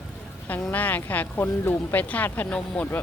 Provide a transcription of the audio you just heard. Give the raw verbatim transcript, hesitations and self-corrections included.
ข้างหน้าค่ะ คนหลุมไปธาตุพนมหมด。